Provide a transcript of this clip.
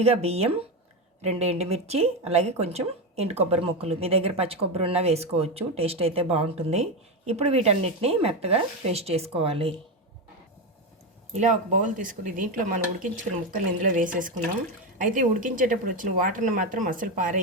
ఇక బియ్యం, 2 ఎండుమిర్చి, అలాగే కొంచెం ఎండు కొబ్బరి ముక్కలు. మీ దగ్గర పచ్చి కొబ్బరి ఉన్నా వేసుకోవచ్చు, టేస్ట్ అయితే బాగుంటుంది. ఇప్పుడు వీటన్నిటిని మెత్తగా పేస్ట్ చేసుకోవాలి. ఇలా ఒక బౌల్ తీసుకుని దీంట్లో మనం ఉడికించుకున్న ముక్కల్ని ఇందులో వేసేసుకుందాం. అయితే ఉడికించేటప్పుడు వచ్చిన వాటర్ని మాత్రం అసలు పారే.